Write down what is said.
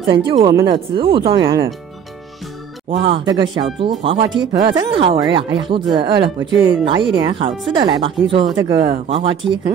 拯救我们的植物庄园了。哇，这个小猪滑滑梯可真好玩呀！哎呀，肚子饿了，我去拿一点好吃的来吧。听说这个滑滑梯很